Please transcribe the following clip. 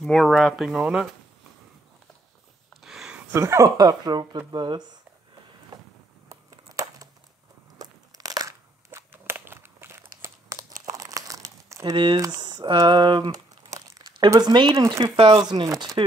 More wrapping on it. So now I'll have to open this. It was made in 2002.